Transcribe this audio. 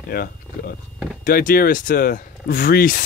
Yeah, God. The idea is to